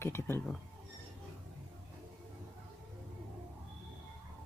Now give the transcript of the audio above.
কেটে ফেলবো।